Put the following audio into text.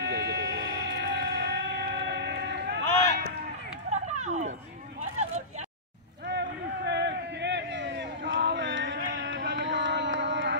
You gotta get this wrong.